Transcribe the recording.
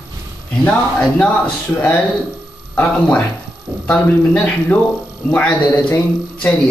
هنا عندنا السؤال رقم 1، طالب منا نحلو معادلتين التالية.